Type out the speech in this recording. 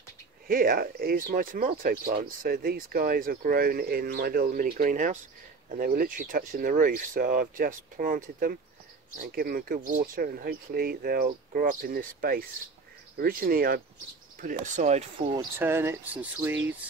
Here is my tomato plants. So these guys are grown in my little mini greenhouse, and they were literally touching the roof, so I've just planted them and given them good water, and hopefully they'll grow up in this space. Originally I put it aside for turnips and swedes.